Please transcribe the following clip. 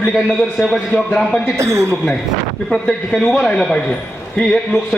कुठली काही नगरसेवकाची किंवा ग्रामपंचायतची निवडणूक नाही, ही प्रत्येक ठिकाणी उभं राहिलं पाहिजे. ही एक लोकसभा.